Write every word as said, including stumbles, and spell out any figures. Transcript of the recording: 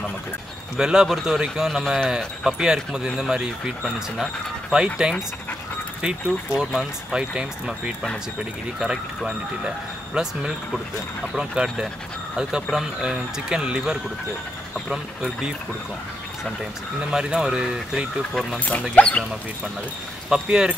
நமக்கு. பெல்லா பொறுத்த வரைக்கும் நம்ம பப்பியாக இருக்கும்போது எந்த மாதிரி ஃபீட் பண்ணுச்சுன்னா five times three to four months five times நம்ம ஃபீட் பண்ணுச்சு பெடிகிரி கரெக்ட் குவான்டிட்டியில். ப்ளஸ் மில்க் கொடுத்து, அப்புறம் கர்டு, அதுக்கப்புறம் சிக்கன் லிவர் கொடுத்து, அப்புறம் ஒரு பீஃப் கொடுக்கும் சம்டைம்ஸ். இந்த மாதிரி தான் ஒரு three to four months அந்த கேப்பில் நம்ம ஃபீட் பண்ணது. பப்பியாக.